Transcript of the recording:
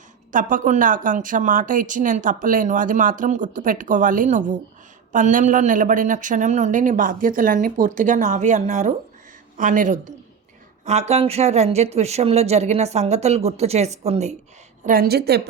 తప్పకుండా ఆకాంక్ష, మాట ఇచ్చి నేను తప్పలేను. అది మాత్రం గుర్తుపెట్టుకోవాలి నువ్వు. పందెంలో నిలబడిన క్షణం నుండి నీ బాధ్యతలన్నీ పూర్తిగా నావి అన్నారు అనిరుద్ధ్. ఆకాంక్ష రంజిత్ విషయంలో జరిగిన సంగతులు గుర్తు చేసుకుంది. రంజిత్.